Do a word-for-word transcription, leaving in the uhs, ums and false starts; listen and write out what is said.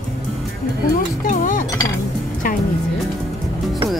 この下はチャイ Chinese。そうだ。